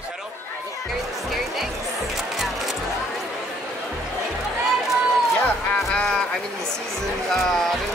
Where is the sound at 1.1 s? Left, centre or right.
Centre.